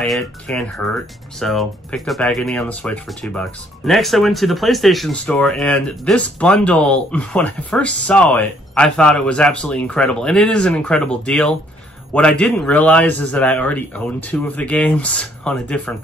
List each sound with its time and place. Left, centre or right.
0.0 s speech: centre